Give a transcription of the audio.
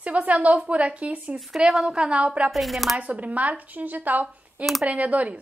Se você é novo por aqui, se inscreva no canal para aprender mais sobre marketing digital e empreendedorismo.